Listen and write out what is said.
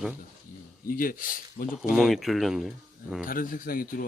이게 먼저 구멍이 뚫렸네. 다른 색상이 들어.